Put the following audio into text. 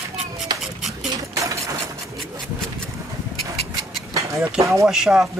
And you can wash off.